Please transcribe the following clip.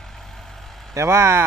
แต่ว่า